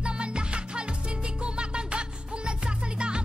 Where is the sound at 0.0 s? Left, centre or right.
Right.